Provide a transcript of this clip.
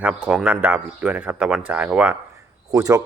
ครับของนันดาวิดด้วยนะครับตะวันฉายเพราะว่าคู่ชก